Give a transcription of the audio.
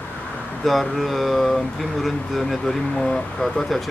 Dar în primul rând ne dorim ca toate aceste